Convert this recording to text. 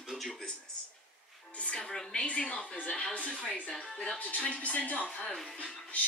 Build your business. Discover amazing offers at House of Fraser with up to 20% off home.